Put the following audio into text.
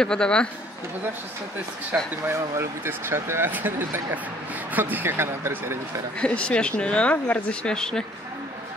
Się podoba? No bo zawsze są te skrzaty, moja mama lubi te skrzaty, a ten jest taka odjechana wersja renifera. Śmieszny, no, bardzo śmieszny.